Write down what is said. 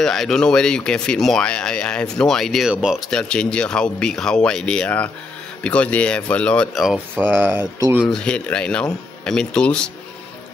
I don't know whether you can fit more. I have no idea about Stealth Changer, how big, how wide they are, because they have a lot of tool head right now. I mean tools.